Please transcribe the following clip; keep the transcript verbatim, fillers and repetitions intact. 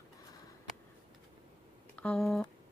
어,